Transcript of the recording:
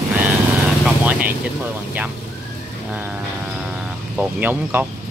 Không mối hàng 90%, bột nhúng cốt.